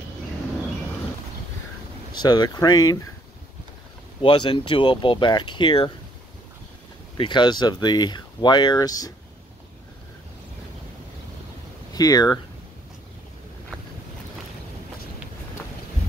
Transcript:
So the crane wasn't doable back here because of the wires here.